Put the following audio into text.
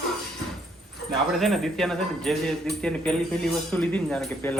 ને આપણે છે ને દિત્યાના છે ને જે જે દિત્યાની પહેલી પહેલી વસ્તુ લીધી ને, જાણે કે પહેલા.